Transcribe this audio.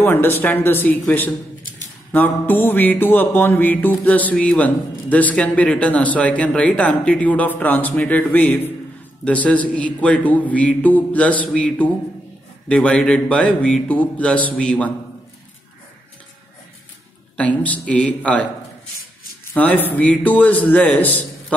To understand this equation. Now 2V2 upon V2 plus V1, this can be written as, so I can write amplitude of transmitted wave, this is equal to V2 plus V2 divided by V2 plus V1 times AI. Now if V2 is less, तो